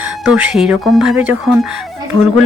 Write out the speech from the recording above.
তো সেই রকমভাবে যখন ফুলগুলো।